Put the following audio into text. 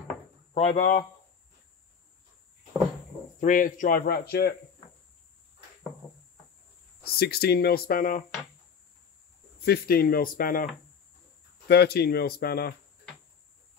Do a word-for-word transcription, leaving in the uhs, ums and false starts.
Pry bar, three eighths drive ratchet, sixteen mil spanner, fifteen mil spanner, thirteen mil spanner,